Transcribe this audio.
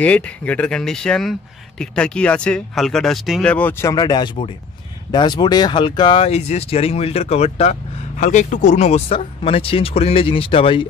গেটের কন্ডিশন ঠিকঠাকই আছে, হালকা ডাস্টিং। এবার হচ্ছে আমরা ড্যাশবোর্ডে হালকা এই যে স্টিয়ারিং হুইলটার কভারটা হালকা একটু করুণ অবস্থা, মানে চেঞ্জ করে নিলে জিনিসটা ভাই।